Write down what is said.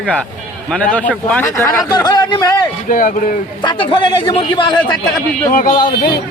টাকা মানে দর্শক 5 টাকা। তাতে ঠকে গেছে মুরগি বাল হয়ে 4 টাকা পিস।